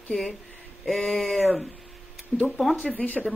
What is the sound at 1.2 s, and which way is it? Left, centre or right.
Speech, centre.